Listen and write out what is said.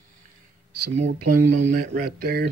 Some more plume on that right there.